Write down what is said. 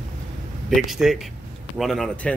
Big stick running on a 10.